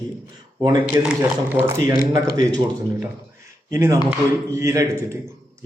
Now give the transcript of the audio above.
ഉണക്കിയതിന് ശേഷം കുറച്ച് എണ്ണയൊക്കെ തേച്ച് കൊടുത്തിട്ടുണ്ട് കേട്ടോ. ഇനി നമുക്കൊരു ഈര എടുത്തിട്ട്.